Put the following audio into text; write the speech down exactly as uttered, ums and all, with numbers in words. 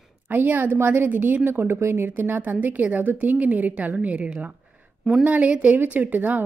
ஐயா, அது மாதிரி திடீர்னு கொண்டு போய் நிறுத்தினா தந்தைக்கு ஏதாவது தீங்கு நேரிட்டாலும் நேரிடலாம். முன்னாலேயே தெரிவிச்சு விட்டு தான்.